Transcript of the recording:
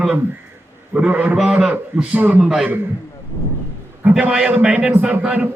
ഒരുപാട് ഇഷ്യൂകളും ഉണ്ടായിരുന്നു. കൃത്യമായി അത് മെയിന്റനൻസ് നടത്താനും.